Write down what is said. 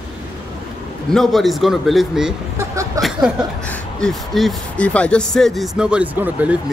Nobody's gonna believe me. If I just say this, nobody's gonna believe me.